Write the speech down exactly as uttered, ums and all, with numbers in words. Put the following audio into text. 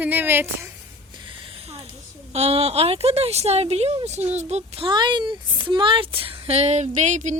Evet. Aa, arkadaşlar, biliyor musunuz, bu Pine Smart e, Baby.